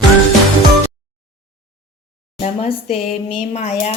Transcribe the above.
नमस्ते, मी माया.